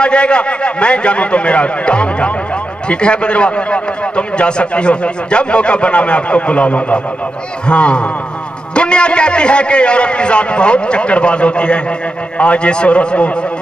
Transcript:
जाएगा, मैं जानूं तो मेरा काम जाने। ठीक है भद्रवा, तुम जा सकती हो, जब मौका बना मैं आपको बुला लूंगा। हाँ, दुनिया कहती है कि औरत की जात बहुत चक्करबाज होती है। आज इस औरत को।